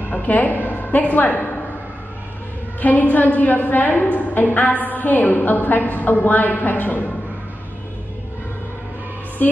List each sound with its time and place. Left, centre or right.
0.1 s a woman's voice: left
2.8 s a woman's voice: left